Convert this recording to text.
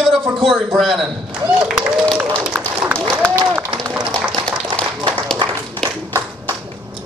Give it up for Cory Branan.